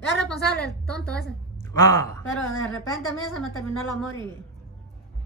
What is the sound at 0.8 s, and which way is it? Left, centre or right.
A woman's voice, centre.